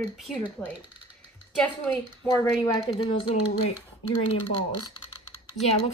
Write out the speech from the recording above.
Pewter plate. Definitely more radioactive than those little uranium balls. Yeah, look.